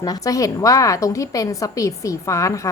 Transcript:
นะ จะเห็นว่าตรงที่เป็น speed สีฟ้านะคะ